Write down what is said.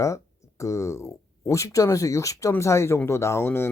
그 50점에서 60점 사이 정도 나오는.